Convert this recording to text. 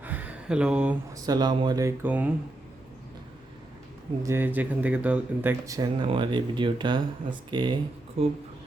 Hello, আসসালামু আলাইকুম। যে যেখান থেকে দেখছেন আমার এই ভিডিওটা, আজকে খুব